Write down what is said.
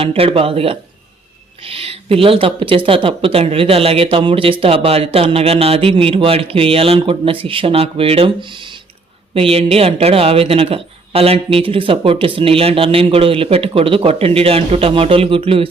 అంటాడు బాధగా. పిల్లలు తప్పు చేస్తే ఆ తప్పు తండ్రిది, అలాగే తమ్ముడు చేస్తే ఆ బాధ్యత అన్నగా నాది. మీరు వాడికి వేయాలనుకుంటున్న శిక్ష నాకు వేయండి అంటాడు ఆవేదనగా. అలాంటి నీచుడికి సపోర్ట్ చేస్తున్నా ఇలాంటి అన్నయ్యని కూడా వదిలిపెట్టకూడదు, కొట్టండి అంటూ టమాటోలు గుడ్లు.